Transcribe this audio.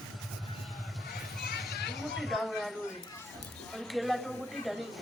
Uti dang ru. Ari kela to uti dani.